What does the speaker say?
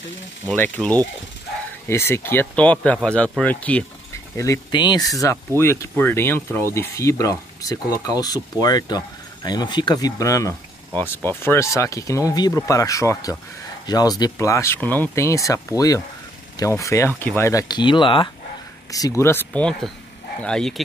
Moleque louco. Esse aqui é top, rapaziada, porque ele tem esses apoios aqui por dentro, ó, de fibra, ó, pra você colocar o suporte, ó. Aí não fica vibrando, ó. Ó, você pode forçar aqui que não vibra o para-choque, ó. Já os de plástico não tem esse apoio, ó, que é um ferro que vai daqui e lá, que segura as pontas. Aí o que